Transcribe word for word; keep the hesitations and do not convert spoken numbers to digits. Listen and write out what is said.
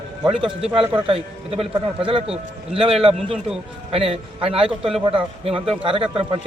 మౌలిక సదుపాయాల కొరకై పెద్దపల్లి పట్టణ ప్రజలకు ఇళ్ళ ముందుంటూ ఆయన ఆయన నాయకత్వంలో పాటు మేమందరం కార్యకర్తలు పనిచే.